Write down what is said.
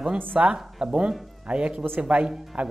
Avançar, tá bom? Aí aqui você vai